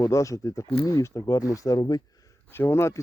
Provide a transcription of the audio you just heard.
Да, що ти так умієш, так гарно все робити. Чи вона під